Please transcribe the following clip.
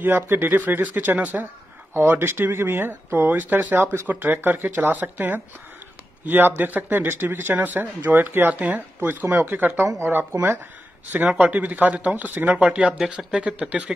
ये आपके DD free dish के चैनल्स हैं और डिश टीवी के भी हैं। तो इस तरह से आप इसको ट्रैक करके चला सकते हैं। ये आप देख सकते हैं डिश टीवी के चैनल्स हैं जो ऐड के आते हैं। तो इसको मैं ओके करता हूँ और आपको मैं सिग्नल क्वालिटी भी दिखा देता हूँ। तो सिग्नल क्वालिटी आप देख सकते हैं कि 33 के।